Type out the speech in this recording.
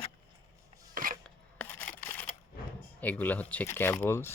এগুলো হচ্ছে কেবলস।